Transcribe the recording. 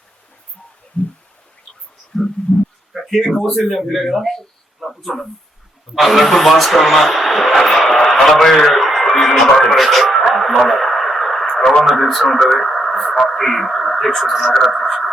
K Kausalya మీరే కదా? కూర్చోండి. లడ్డు భాస్కర్ అన్న, 40 డివిజన్ కార్పొరేటర్, రవాణా తెలిసి ఉంటది, పార్టీ అధ్యక్షుడు, నగర అధ్యక్షుడు.